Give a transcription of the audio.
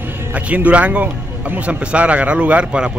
Aquí en Durango vamos a empezar a agarrar lugar para poder.